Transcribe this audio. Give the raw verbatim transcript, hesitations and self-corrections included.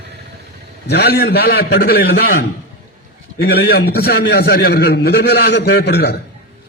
ஜாலியன் வாலா படுகொலையில தான் எங்கள் ஐயா முத்துசாமி ஆசாரி அவர்கள் முதல் முதலாக கோவப்படுகிறார்.